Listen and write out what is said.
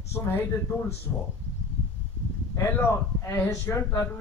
Som heter Dolsvåg. Eller jeg har skjønt at.